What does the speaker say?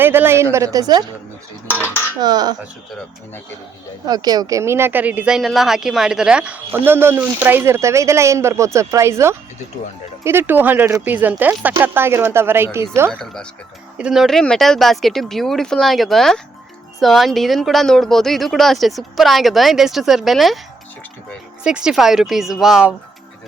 ಇದೆಲ್ಲ ಏನು ಬರುತ್ತೆ sir? Silver mix ಇದು ನೋಡಿ. ಹಸು ಥರ meenakari design. Okay, meenakari design ಎಲ್ಲ ಹಾಕಿ ಮಾಡಿದ್ದಾರೆ. ಒಂದೊಂದೊಂದು ಒಂದು ಪ್ರೈಸ್ ಇರ್ತವೆ. ಇದೆಲ್ಲ ಏನು ಬರ್ಬೋದು ಸರ್ ಪ್ರೈಸು? ಇದು 200. ಇದು ₹200 ಅಂತೆ. ಸಖತ್ತಾಗಿರುವಂಥ varieties. Metal basket. ಇದು ನೋಡ್ರಿ, metal basket beautiful ಆಗಿದೆ. ಸೊ ಅಂಡ್ ಇದನ್ನ ಕೂಡ ನೋಡ್ಬೋದು. ಇದು ಕೂಡ ಅಷ್ಟೇ ಸೂಪರ್ ಆಗಿದೆ. ಇದೆಷ್ಟು ಸರ್ ಬೆಲೆ? 65. ₹65, wow.